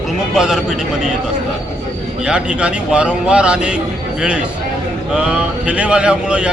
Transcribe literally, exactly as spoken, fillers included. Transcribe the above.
प्रमुख बाजारपेठेमध्ये येत असतात. या ठिकाणी वारंवार अनेक वेळेस अ, ठेलेवाल्यामुळं या.